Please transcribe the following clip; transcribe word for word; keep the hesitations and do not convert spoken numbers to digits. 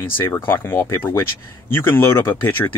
Saver clock and wallpaper, which you can load up a picture through.